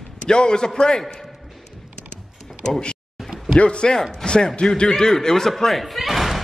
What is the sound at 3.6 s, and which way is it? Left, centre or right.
A man's voice, left.